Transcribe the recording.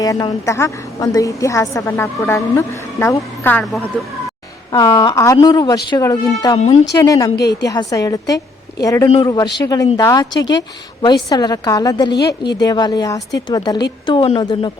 ಅನ್ನುವಂತಹ ಒಂದು ಇತಿಹಾಸವನ್ನು ಕೂಡ ನಾವು ಕಾಣಬಹುದು. 600 ವರ್ಷಗಳಿಗಿಂತ ಮುಂಚೆನೇ ನಮಗೆ ಇತಿಹಾಸ ಹೇಳುತ್ತೆ. 200 ವರ್ಷಗಳಿಂದ ಆಚೆಗೆ ಹೊಯ್ಸಳರ ಕಾಲದಲ್ಲಿಯೇ ಈ ದೇವಾಲಯ ಅಸ್ತಿತ್ವದಲ್ಲಿತ್ತು ಅನ್ನೋದನ್ನು.